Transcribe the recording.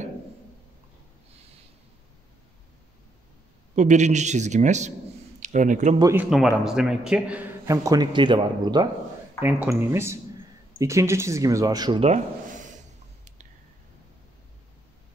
Bu birinci çizgimiz. Örnek veriyorum. Bu ilk numaramız demek ki. Hem konikliği de var burada. En koniğimiz. İkinci çizgimiz var şurada.